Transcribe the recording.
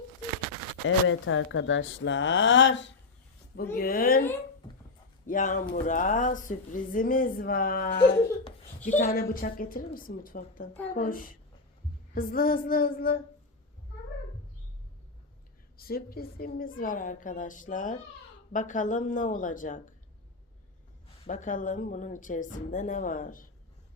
Evet arkadaşlar. Bugün Yağmur'a sürprizimiz var. Bir tane bıçak getirir misin mutfaktan? Tamam. Koş. Hızlı hızlı hızlı. Sürprizimiz var arkadaşlar. Bakalım ne olacak. Bakalım bunun içerisinde ne var.